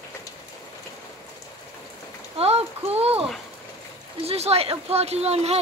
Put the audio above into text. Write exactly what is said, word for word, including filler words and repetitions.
Oh, cool. Is this like the Partisan?